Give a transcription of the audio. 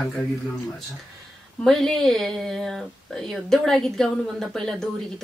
खालका गीत गाउनुभएको छ? मैले यो देउडा गीत गाउनुभन्दा पहिला दौरी गीत।